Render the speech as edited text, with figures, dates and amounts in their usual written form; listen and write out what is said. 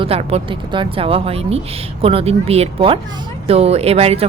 তারপর থেকে তো আর যাওয়া হয়নি কোনোদিন বিয়ের পর। তো এবারে যখন